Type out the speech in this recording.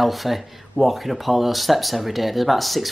Healthy, walking up all those steps every day. There's about 6